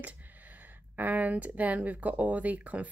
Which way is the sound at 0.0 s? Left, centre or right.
Right.